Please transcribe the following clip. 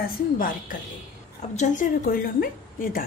ऐसे बारीक कर ली। अब जलते हुए कोयलों में ये डाल।